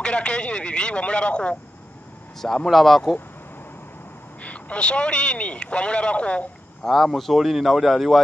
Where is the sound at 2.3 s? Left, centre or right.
Centre.